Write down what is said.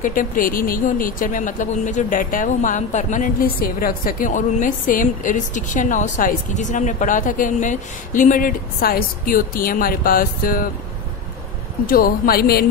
कि टेम्परेरी नहीं हो नेचर में, मतलब उनमें जो डाटा है वो हम परमानेंटली सेव रख सकें और उनमें सेम रिस्ट्रिक्शन ना हो साइज़ की। जिस तरह हमने पढ़ा था कि उनमें लिमिटेड साइज़ की होती है हमारे पास जो हमारी मेन।